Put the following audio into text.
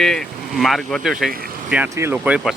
માર્ગ વધ્યો છે ત્યાંથી લોકોએ.